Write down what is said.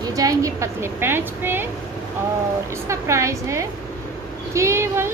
ये जाएंगे पतले पैच पे और इसका प्राइस है केवल।